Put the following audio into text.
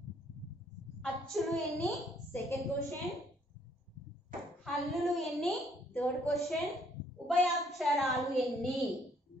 అచ్చులు ఎన్ని? Second question. హల్లులు ఎన్ని? Third question. ఉభయాక్షరాలు ఎన్ని?